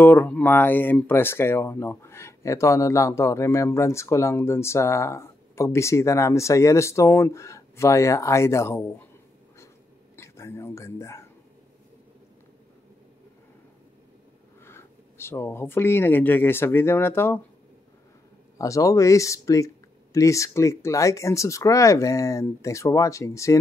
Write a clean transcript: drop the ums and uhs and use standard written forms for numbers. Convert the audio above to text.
Sure ma-impress kayo, no? Ito ano lang to, remembrance ko lang dun sa pagbisita namin sa Yellowstone via Idaho. Kita nyo, ang ganda. So, hopefully, nag-enjoy kayo sa video na to. As always, please click like and subscribe, and thanks for watching. See you.